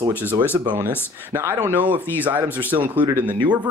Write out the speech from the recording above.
Which is always a bonus. Now, I don't know if these items are still included in the newer